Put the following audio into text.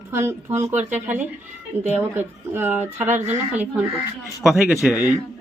Phone phone করছে খালি, দিয়ে ওকে ছাড়ার জন্য খালি ফোন করছে। কোথায় গেছে এই?